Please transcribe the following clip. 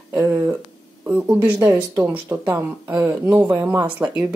Убеждаюсь в том, что там новое масло, и